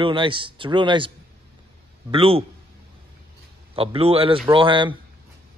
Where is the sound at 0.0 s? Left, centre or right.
Centre.